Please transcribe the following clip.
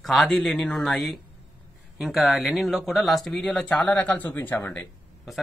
Khadi Lenin ఉన్నాయి. ఇంకా Lenin లో కూడా లాస్ట్ వీడియోలో చాలా రకాలు చూపించామండి. ఒకసారి.